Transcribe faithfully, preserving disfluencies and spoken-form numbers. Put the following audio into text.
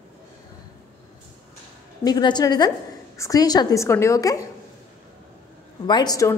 మీకు నచ్చిన design screen shot తీసుకోండి. Okay, white stone.